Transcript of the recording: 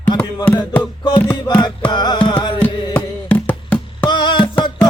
আমি মলে দুঃখ দিবা কারে? পাঁচ ওয়াক্ত।